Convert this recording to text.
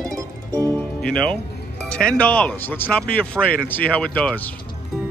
You know, $10. Let's not be afraid and see how it does.